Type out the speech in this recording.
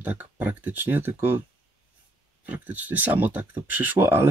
Tak praktycznie, tylko praktycznie samo tak to przyszło, ale.